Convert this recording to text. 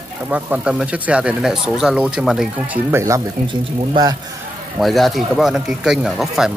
Các bác quan tâm đến chiếc xe thì liên hệ số Zalo trên màn hình 0975709943. Ngoài ra thì các bác đăng ký kênh ở góc phải.